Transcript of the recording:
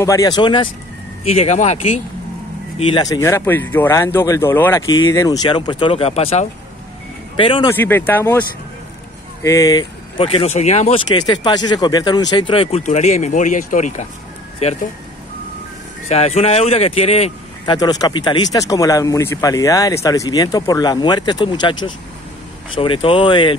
Varias zonas y llegamos aquí y la señora pues llorando con el dolor, aquí denunciaron pues todo lo que ha pasado, pero nos inventamos, porque nos soñamos que este espacio se convierta en un centro de cultural y de memoria histórica, ¿cierto? O sea, es una deuda que tiene tanto los capitalistas como la municipalidad, el establecimiento, por la muerte de estos muchachos, sobre todo del